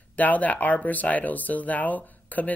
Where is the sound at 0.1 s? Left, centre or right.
Left.